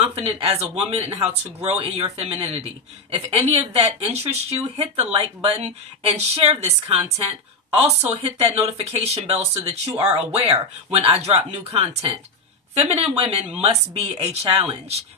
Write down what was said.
Confident as a woman and how to grow in your femininity. If any of that interests you, hit the like button and share this content. Also, hit that notification bell so that you are aware when I drop new content. Feminine women must be a challenge.